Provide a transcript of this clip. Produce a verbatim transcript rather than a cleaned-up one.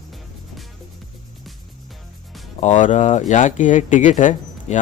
और यहाँ की है टिकट है। यहाँ।